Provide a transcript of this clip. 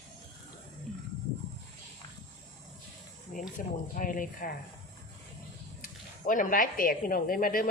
เน้นสมุนไพรเลยค่ะ โอ้ยน้ำลายแตกพี่น้องเลยมาเด้อ